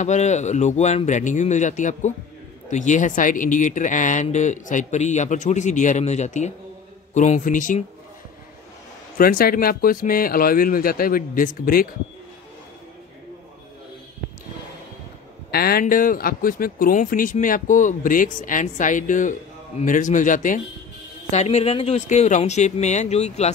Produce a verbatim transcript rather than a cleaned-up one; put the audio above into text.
पर logo and branding भी मिल जाती है आपको। तो ये है side indicator and side पर ही यहाँ पर छोटी C D R L मिल जाती है, Chrome finishing. Front side में आपको इसमें अलॉय व्हील मिल जाता है with disc brake and आपको इसमें क्रोम फिनिश में आपको brakes and side mirrors मिल जाते हैं। साइड मिरर है ना जो इसके राउंड शेप में है, जो क्लास।